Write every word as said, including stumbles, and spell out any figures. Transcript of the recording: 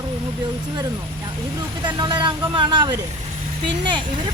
Room ഉപയോഗിച്ച് വരുന്നു. ഈ ഗ്രൂപ്പിൽ തന്നെയുള്ള ഒരു അംഗമാണ് അവർ. പിന്നെ ഇവർ.